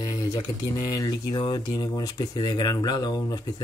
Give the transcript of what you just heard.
Ya que tiene el líquido, tiene como una especie de granulado, una especie